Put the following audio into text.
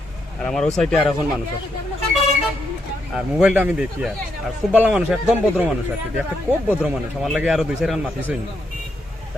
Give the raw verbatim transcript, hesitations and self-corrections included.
আর আমার ওই সাইডে আর একজন মানুষ আছে। আর মোবাইলটা আমি দেখি আর আর খুব ভালো মানুষ, একদম ভদ্র মানুষ আর কি, দেখতে খুব ভদ্র মানুষ। আমার লাগে আরো দুই চারখান মাতিছই না।